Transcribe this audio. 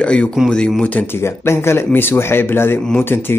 Ayuu ku muday mutantiga. Dhanka kale, Miss waxay bilaaday mutantiga.